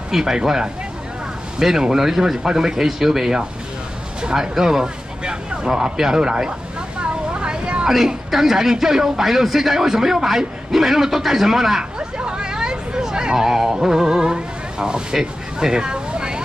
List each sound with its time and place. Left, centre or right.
0.1 s speech: centre
7.0 s vehicle: right
7.8 s speech: centre
12.2 s hubbub: centre
14.3 s a sound: right